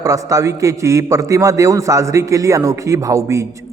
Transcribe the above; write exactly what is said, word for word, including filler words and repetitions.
प्रास्ताविकेची प्रतिमा देऊन साजरी केली अनोखी भाऊबीज.